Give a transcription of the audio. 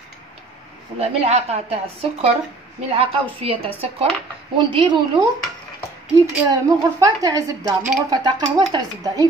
ولا ملعقة تاع السكر، ملعقة وشوية تاع السكر، ونديروا له مغرفه تاع زبدة، مغرفه تاع قهوة تاع زبدة.